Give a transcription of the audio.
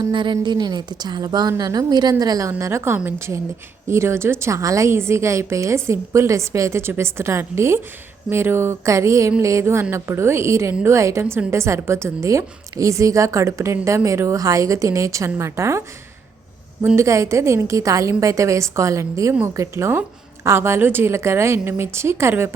ఉన్నారండి? నేనైతే చాలా బాగున్నాను. మీరందరూ ఎలా ఉన్నారో కామెంట్ చేయండి. ఈరోజు చాలా ఈజీగా అయిపోయే సింపుల్ రెసిపీ అయితే చూపిస్తున్నా అండి. మీరు కర్రీ ఏం లేదు అన్నప్పుడు ఈ రెండు ఐటమ్స్ ఉంటే సరిపోతుంది. ఈజీగా కడుపు నిండా మీరు హాయిగా తినేయచ్చు అనమాట. ముందుగా అయితే దీనికి తాలింపు అయితే వేసుకోవాలండి. మూకిట్లో ఆవాలు, జీలకర్ర, ఎండుమిర్చి, కరివేపాకు.